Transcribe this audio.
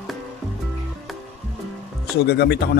So gagamit ako.